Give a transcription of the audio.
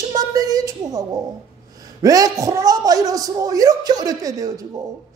10만 명이 죽어가고, 왜 코로나 바이러스로 이렇게 어렵게 되어지고,